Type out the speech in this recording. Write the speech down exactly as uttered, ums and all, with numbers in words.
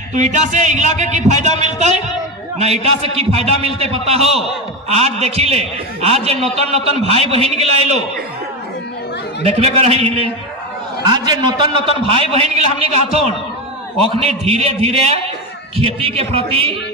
तो ईटा से इगला के की फायदा मिलता है ना, ईटा से की फायदा मिलते पता हो? आज देखी ले, आज जे नतन नतन भाई बहन के आइलो देखबे कर हिने, आज जे नतन नतन भाई बहन के हमनी गाथोन ओखने धीरे धीरे खेती के प्रति।